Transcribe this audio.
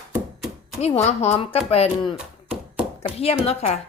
มีหัวหอมก็เป็น กระเทียมเนาะค่ะ